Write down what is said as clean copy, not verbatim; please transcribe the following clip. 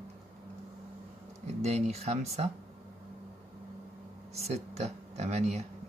اداني 5 6 8.